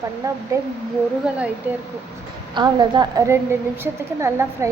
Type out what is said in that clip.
பண்ண அப்படியே முருகலாயிட்டே இருக்கும். அவ்வளோதான், 2 நிமிஷத்துக்கு நல்லா ஃப்ரை.